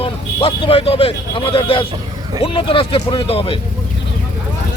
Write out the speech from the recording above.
বাস্তবায়িত হবে, আমাদের দেশ উন্নত রাষ্ট্রে পরিণত হবে।